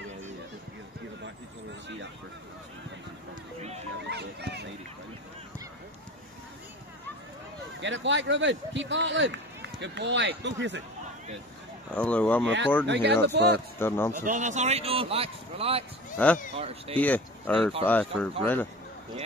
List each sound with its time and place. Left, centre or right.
4.0 s music: right
7.8 s speech: right
11.9 s speech: centre
12.8 s speech: right
13.7 s speech: centre
14.1 s a man's voice: right
16.2 s speech: centre
16.5 s a man's voice: right
17.0 s speech: centre